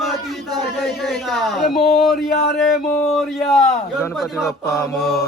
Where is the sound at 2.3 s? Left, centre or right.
Left.